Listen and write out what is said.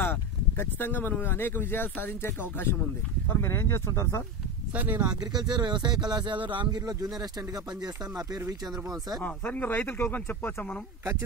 ఖచ్చితంగా మనం అనేక విజయాలు సాధించే అవకాశం ఉంది. సార్ మీరు ఏం చేస్తుంటారు సార్? సార్ నేను అగ్రికల్చర్ వ్యవసాయ కళాశాల రామగిరిలో జూనియర్ అసిస్టెంట్ గా పనిచేస్తాను. నా పేరు వి చంద్రమోహన్ సార్. సార్ ఇంకా రైతులకు ఎవరికైనా చెప్పవచ్చా మనం? ఖచ్చితంగా.